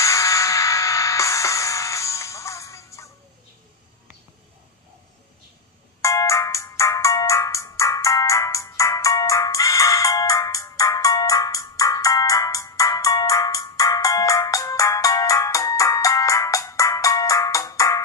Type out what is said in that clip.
(no speech)